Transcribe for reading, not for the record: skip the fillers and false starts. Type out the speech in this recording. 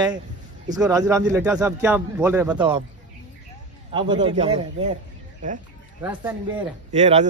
इसको राजू राम जी लटियाल साहब क्या बोल रहे हैं बताओ आप बताओ क्या बेर है? राजस्थानी बेर है ये।